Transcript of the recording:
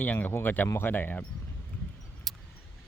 ยังกับผมก็จำไม่ค่อยได้นะครับ